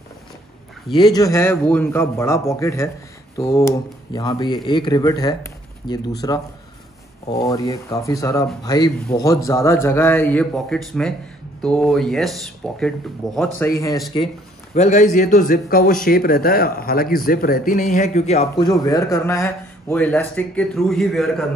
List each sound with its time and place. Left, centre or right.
0.9 s a man's voice: centre
14.7 s speech: left; by 21.5 s centre